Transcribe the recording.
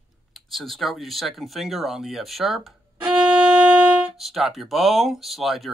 So start with your second finger on the F sharp. Stop your bow, slide your